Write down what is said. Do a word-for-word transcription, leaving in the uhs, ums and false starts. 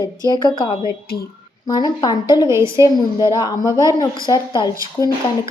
ప్రత్యేక కాబట్టి మనం పంటలు వేసే ముందర అమ్మవారిని ఒకసారి తలుచుకుని కనుక.